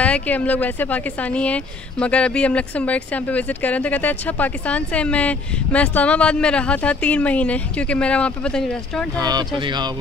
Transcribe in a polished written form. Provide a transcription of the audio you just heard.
है कि हम लोग वैसे पाकिस्तानी हैं मगर अभी हम लक्समबर्ग से यहाँ पे विज़िट कर रहे हैं, तो कहते हैं अच्छा पाकिस्तान से, मैं इस्लामाबाद में रहा था 3 महीने क्योंकि मेरा वहाँ पे पता नहीं रेस्टोरेंट था। हाँ,